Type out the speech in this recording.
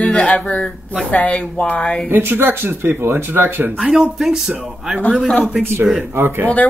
Did it ever say why? Introductions, people. Introductions. I don't think so. I really don't think he did. Okay. Well, there